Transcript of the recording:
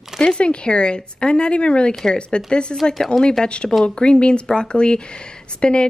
This and carrots, and not even really carrots, but this is like the only vegetable, green beans, broccoli, spinach.